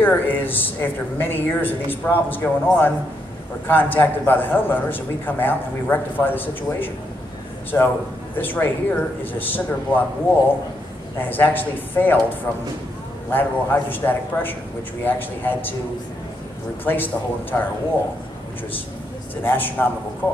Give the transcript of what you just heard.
Here is, after many years of these problems going on, we're contacted by the homeowners and we come out and we rectify the situation. So this right here is a cinder block wall that has actually failed from lateral hydrostatic pressure, which we actually had to replace the whole entire wall, which was an astronomical cost.